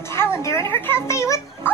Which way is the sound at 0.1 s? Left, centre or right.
Left.